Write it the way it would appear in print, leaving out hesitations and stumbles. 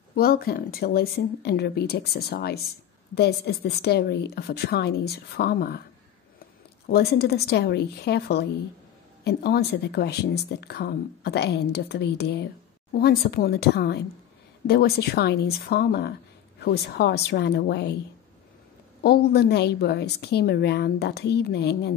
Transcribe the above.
Welcome to Listen and Repeat exercise. This is the story of a Chinese farmer. Listen to the story carefully and answer the questions that come at the end of the video. Once upon a time, there was a Chinese farmer whose horse ran away. All the neighbors came around that evening and